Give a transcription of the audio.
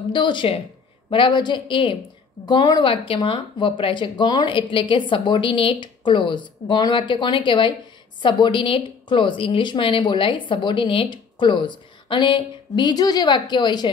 શબ્દો છે, બરાબર છે, એ ગૌણ વાક્યમાં વપરાય છે. ગૌણ એટલે કે સબોર્ડિનેટ ક્લોઝ. ગૌણ વાક્ય કોને કહેવાય? Subordinate close. ઇંગ્લિશમાં એને બોલાય સબોર્ડિનેટ ક્લોઝ. અને બીજું જે વાક્ય હોય છે.